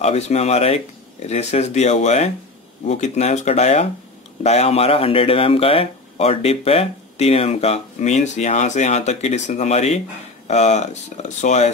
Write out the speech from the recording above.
अब इसमें हमारा एक रेसेस दिया हुआ है, वो कितना है उसका डाया हमारा 100 mm का है और डिप है 3 mm का। मीन्स यहाँ से यहाँ तक की डिस्टेंस हमारी 100 है।